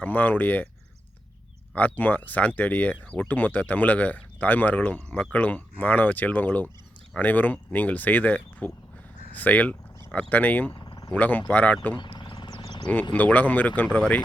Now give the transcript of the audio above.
அம்மாவுடைய ஆத்மா சாந்தி அடைய ஒட்டுமொத்த தமிழக தாய்மார்களும் மக்களும் மாணவ செல்வங்களும் அனைவரும் நீங்கள் செய்த செயல் அத்தனையும் உலகம் பாராட்டும். இந்த உலகம் இருக்கின்ற வரை.